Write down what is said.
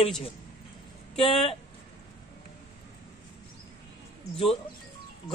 એવી છે કે જો.